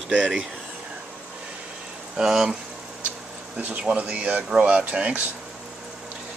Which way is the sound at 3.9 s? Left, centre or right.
Right.